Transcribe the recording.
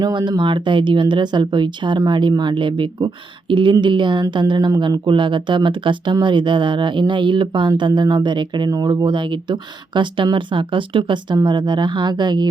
ಏನೋ ಒಂದು ಮಾಡ್ತಾ ಇದ್ದೀವಿ ಅಂದ್ರೆ ಸ್ವಲ್ಪ ವಿಚಾರ ಮಾಡಿ ಮಾಡಲೇಬೇಕು. ಇಲ್ಲಿಂದ ಇಲ್ಲಿ ಅಂತಂದ್ರೆ ನಮ್ಗೆ ಅನುಕೂಲ ಆಗತ್ತೆ ಮತ್ತು ಕಸ್ಟಮರ್ ಇದಾರ. ಇನ್ನು ಇಲ್ಲಪ್ಪ ಅಂತಂದ್ರೆ ನಾವು ಬೇರೆ ಕಡೆ ನೋಡ್ಬೋದಾಗಿತ್ತು. ಕಸ್ಟಮರ್ ಸಾಕಷ್ಟು ಕಸ್ಟಮರ್ ಅದಾರ. ಹಾಗಾಗಿ.